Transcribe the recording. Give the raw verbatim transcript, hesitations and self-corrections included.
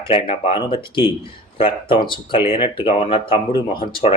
మాట్లాడిన భానుమతికి రక్తం చుక్క లేనట్టుగా ఉన్న తమ్ముడి మొహం చూడ.